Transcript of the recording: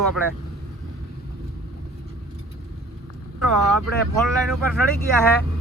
આપણે four line ઉપર ચડી ગયા છે.